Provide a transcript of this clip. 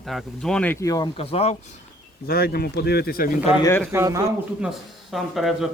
Так, дзвони, які я вам казав. Зайдемо подивитися в інтер'єр хати. Тут нас сам перед.